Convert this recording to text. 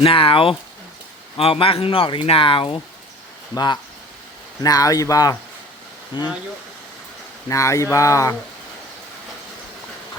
หนาว ออกมาข้างนอกนี่หนาวบ่ หนาวอยู่บ่ หนาวอยู่ หนาวอยู่บ่